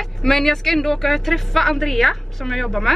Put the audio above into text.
Men jag ska ändå åka och träffa Andrea som jag jobbar med.